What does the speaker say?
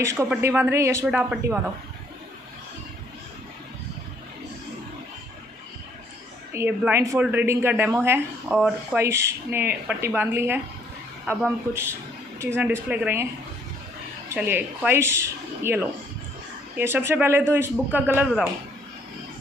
इसको पट्टी बांध रहे हैं। यश बेटा आप पट्टी बांधो। ये blind fold reading का डेमो है और ख्वाहिश ने पट्टी बांध ली है। अब हम कुछ चीज़ें डिस्प्ले करेंगे। चलिए ख्वाहिश, ये लो। ये सबसे पहले तो इस बुक का कलर बताओ।